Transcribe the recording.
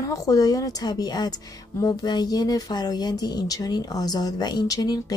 خدایان طبیعت مبین فرایندی اینچنین آزاد و اینچنین.